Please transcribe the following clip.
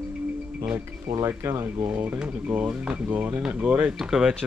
Лека по лека нагоре, нагоре, нагоре, нагоре. И тук вече.